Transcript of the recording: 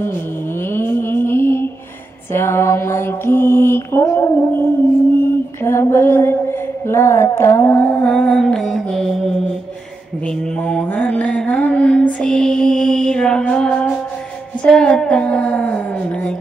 श्याम की कोई खबर लाता नहीं, बिन मोहन हमसे रहा जाता नहीं।